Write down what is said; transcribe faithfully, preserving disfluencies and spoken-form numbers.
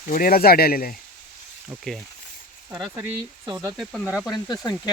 एवढी याला जाडी आलेली आहे. ओके. सरासरी चौदा ते पंधरापर्यंत संख्या.